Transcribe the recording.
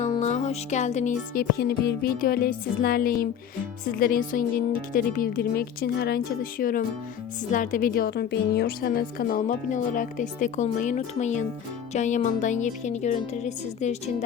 Kanalına hoş geldiniz. Yepyeni bir video ile sizlerleyim. Sizlere en son yenilikleri bildirmek için her an çalışıyorum. Sizler de videolarımı beğeniyorsanız kanalıma abone olarak destek olmayı unutmayın. Can Yaman'dan yepyeni görüntüleri sizler için.